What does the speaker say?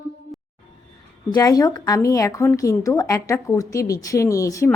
যাই হোক, আমি এখন কিন্তু একটা কুর্তি বিছিয়ে নিয়েছি।